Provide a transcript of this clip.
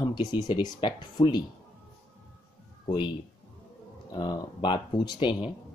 हम किसी से रिस्पेक्टफुली कोई बात पूछते हैं।